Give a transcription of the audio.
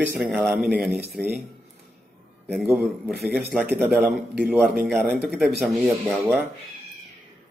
Sering alami dengan istri, dan gue berpikir setelah kita di luar lingkaran itu kita bisa melihat bahwa.